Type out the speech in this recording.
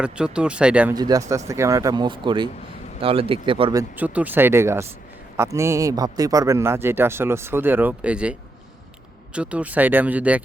চতুর সাইডে আমি যদি আস্তে আস্তে ক্যামেরাটা মুভ করি তাহলে দেখতে পারবেন চতুর সাইডে গাছ। আপনি ভাবতেই পারবেন না যে এটা আসলে সৌদি আরব। এই যে চতুর সাইডে আমি যদি এক